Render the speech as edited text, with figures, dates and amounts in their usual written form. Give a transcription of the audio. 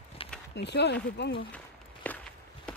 Un cholo, supongo.